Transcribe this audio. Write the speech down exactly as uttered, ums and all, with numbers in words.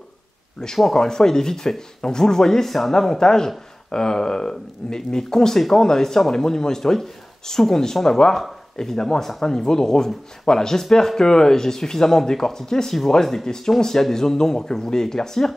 Le choix, encore une fois, il est vite fait. Donc vous le voyez, c'est un avantage euh, mais, mais conséquent d'investir dans les monuments historiques sous condition d'avoir évidemment un certain niveau de revenu. Voilà, j'espère que j'ai suffisamment décortiqué. S'il vous reste des questions, s'il y a des zones d'ombre que vous voulez éclaircir,